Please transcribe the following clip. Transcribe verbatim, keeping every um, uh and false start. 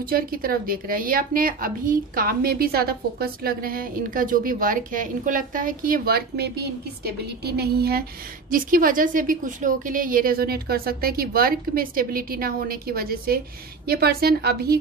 Future की तरफ देख रहे हैं। ये अपने अभी काम में भी ज़्यादा फोकस्ड लग रहे हैं। इनका जो भी वर्क है, इनको लगता है कि ये वर्क में भी इनकी स्टेबिलिटी नहीं है, जिसकी वजह से भी कुछ लोगों के लिए ये रेजोनेट कर सकता है कि वर्क में स्टेबिलिटी ना होने की वजह से ये पर्सन अभी।